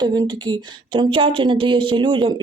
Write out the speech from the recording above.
Він такий тремтячий, не дається людям.